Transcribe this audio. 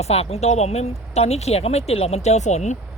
ฝากบางโตบอกไม่ตอนนี้เขี่ยก็ไม่ติดหรอกมันเจอฝน